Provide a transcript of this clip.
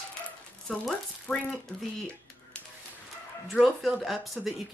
So let's bring the drill field up so that you